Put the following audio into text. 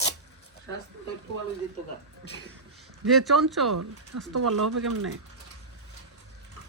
স্বাস্থ্য তো একটু ভালো যেত গা। যে চঞ্চল, স্বাস্থ্য ভালো হবে কেমনে?